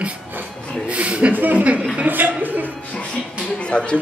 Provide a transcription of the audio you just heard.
Sachu.